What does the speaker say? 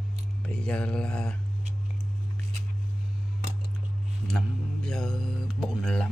Bây giờ là 5 giờ 45.